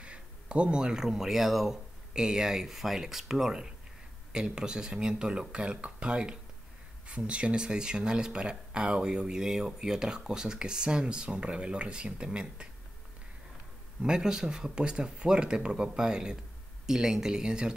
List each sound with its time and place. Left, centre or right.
0.0 s speech: right
14.0 s speech: centre